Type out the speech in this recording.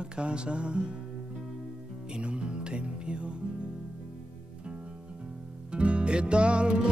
Casa in un tempio e da.